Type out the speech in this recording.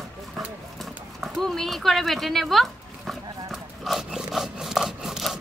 খুব মিহি করে বেটে নেব।